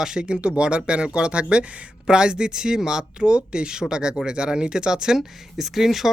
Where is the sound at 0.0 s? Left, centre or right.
Centre.